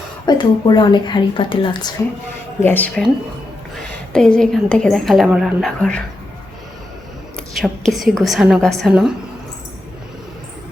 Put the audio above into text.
ওই তো উপরে অনেক হাঁড়ি পাতিল আছে, গ্যাস ফ্যান। তো এই যে এখান থেকে দেখালে আমার রান্নাঘর, সব কিছুই গোছানো গাছানো।